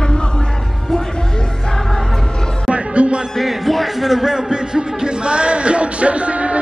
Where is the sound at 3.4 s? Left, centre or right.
Centre.